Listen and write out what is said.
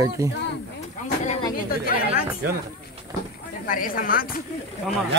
Aquí. Me parece a Max.